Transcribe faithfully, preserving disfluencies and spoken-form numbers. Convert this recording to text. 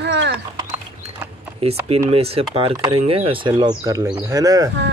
हाँ। इस पिन में इसे पार करेंगे, ऐसे लॉक कर लेंगे, है ना। हाँ।